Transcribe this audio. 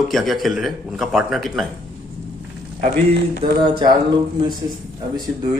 क्या क्या खेल रहे हैं, उनका पार्टनर कितना है? अभी दादा चार लोग में से अभी सिर्फ दो ही।